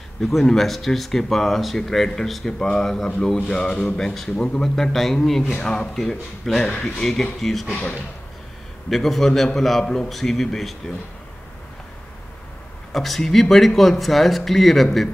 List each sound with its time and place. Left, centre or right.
0.2 s speech: centre
5.4 s speech: left
5.7 s speech: centre
8.9 s speech: centre
12.9 s speech: centre